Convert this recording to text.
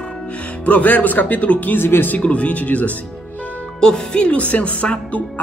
Provérbios capítulo 15, versículo 20 diz assim: O filho sensato